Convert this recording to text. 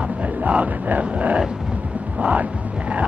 Belagerde rust. Wat.